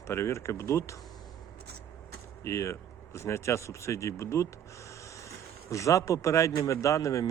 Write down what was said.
Перевірки будуть і зняття субсидій будуть. За попередніми даними.